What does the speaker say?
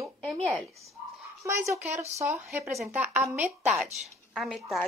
ml. Mas eu quero só representar a metade. A metade.